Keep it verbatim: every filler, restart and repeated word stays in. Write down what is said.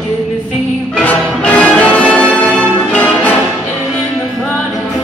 Give me fever in the morning.